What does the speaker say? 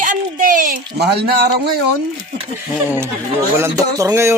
Ande. Mahal na araw ngayon. Oo, walang doktor ngayon.